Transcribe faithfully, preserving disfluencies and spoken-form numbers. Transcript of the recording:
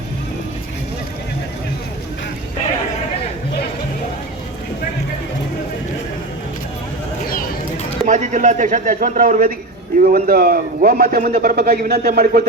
ಮಾಜಿ ಜಿಲ್ಲಾಧ್ಯಕ್ಷ ಯಶವಂತರಾವ್ ಅವರು ವೇದಿಕೆ ಈ ಒಂದು ಗೋಮಾತೆ ಮುಂದೆ ಬರಬೇಕಾಗಿ ವಿನಂತಿ ಮಾಡಿಕೊಳ್ತೇನೆ.